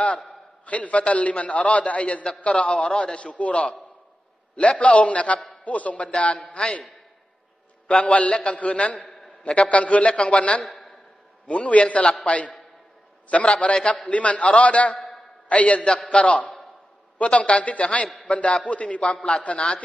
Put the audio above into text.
خلفة لمن أراد أن يذكر أو أراد شكورا และพระองค์นะครับผู้ทรงบันดาลให้ กลางวันและกลางคืนนั้นนะครับกลางคืนและกลางวันนั้น หมุนเวียนสลับไป สำหรับอะไรครับลิมันอารอดะ อัยยัซกัร เพื่อต้องการที่จะให้บรรดาผู้ที่มีความปรารถนา